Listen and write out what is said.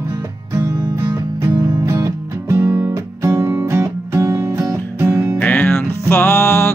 And the fog